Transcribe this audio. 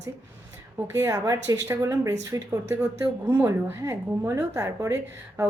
ওকে আবার চেষ্টা করলাম ব্রেস্ট ফিড করতে করতে ও ঘুমোলো, হ্যাঁ ঘুমোলো। তারপরে।